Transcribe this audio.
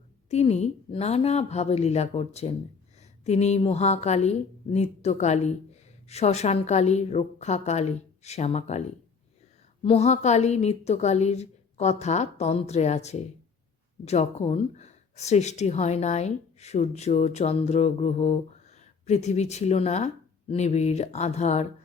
তিনি নানাভাবে লীলা করছেন। তিনি মহাকালী, নিত্যকালী, শ্মশানকালী, রক্ষাকালী, শ্যামাকালী। মহাকালী নিত্যকালীর কথা তন্ত্রে আছে। যখন সৃষ্টি হয় নাই, সূর্য চন্দ্র গ্রহ পৃথিবী ছিল না, নিবিড় আধার।